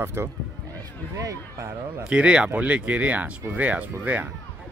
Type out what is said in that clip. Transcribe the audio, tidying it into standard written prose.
Αυτό. Σπουδαία παρόλα. Κυρία, πολύ κυρία, σπουδαία, σπουδαία.